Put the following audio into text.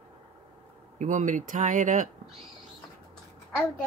You want me to tie it up?